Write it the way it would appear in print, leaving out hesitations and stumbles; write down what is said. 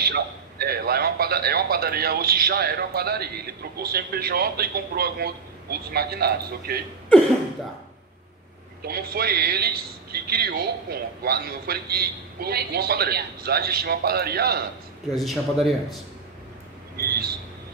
Lá é uma padaria, hoje já era uma padaria. Ele trocou o CNPJ e comprou alguns outros maquinários, ok? Tá. Então não foi ele que criou o ponto, lá não foi ele que colocou a padaria. Já existia uma padaria antes. Já existia uma padaria antes. Isso.